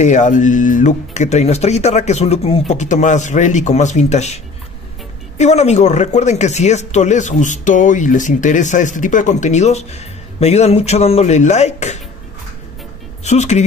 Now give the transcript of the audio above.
Al look que trae nuestra guitarra, que es un look un poquito más rélico, más vintage. Y bueno, amigos, recuerden que si esto les gustó y les interesa este tipo de contenidos, me ayudan mucho dándole like, suscribiéndose.